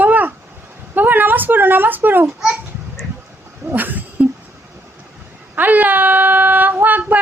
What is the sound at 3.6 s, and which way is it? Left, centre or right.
Speech, right.